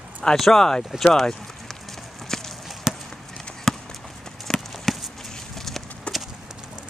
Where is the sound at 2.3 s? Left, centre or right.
Centre.